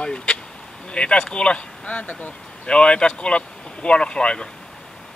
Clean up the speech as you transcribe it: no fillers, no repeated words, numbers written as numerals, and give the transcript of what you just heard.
Ei täs kuule. Ääntä kohta. Joo, ei täs kuule huonoksi laita.